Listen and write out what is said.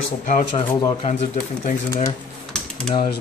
Pouch, I hold all kinds of different things in there. And now there's a